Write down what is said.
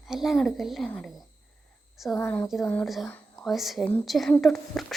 എല്ലാം എടുക്കുക, എല്ലാം എടുക്കുക. സോ നമുക്കിത് അങ്ങോട്ട്. എൻചാന്റഡ്.